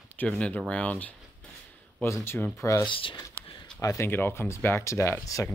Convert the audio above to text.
Driven it around, wasn't too impressed. I think it all comes back to that second.